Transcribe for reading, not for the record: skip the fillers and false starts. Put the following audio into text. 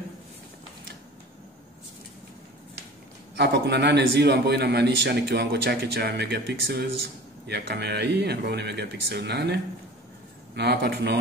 Hapa kuna 80 ambayo inamaanisha ni kiwango chake cha megapixels ya kamera hii ambayo ni megapixel 8, na hapa tunaona.